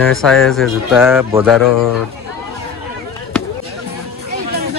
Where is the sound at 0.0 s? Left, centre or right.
Centre.